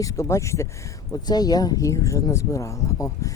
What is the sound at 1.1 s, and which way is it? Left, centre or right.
Speech, left.